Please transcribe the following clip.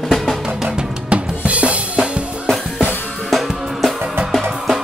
(no speech)